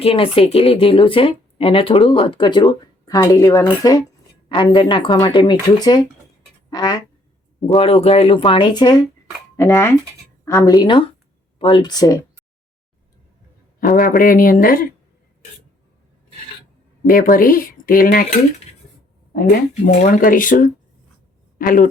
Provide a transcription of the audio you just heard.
એને શેકી લીધેલું છે, એને થોડું અધકચરું ખાંડી લેવાનું છે. આ અંદર નાખવા માટે મીઠું છે, આ ગોળ ઓગાળેલું પાણી છે અને આ આંબલીનો પલ્પ છે. હવે આપણે એની અંદર 2 પરી તેલ નાખી અને મોવણ કરીશું. આ લોટ.